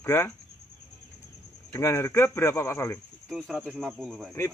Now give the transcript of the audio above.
Dengan harga berapa Pak Salim? Itu 150 Pak. Ini.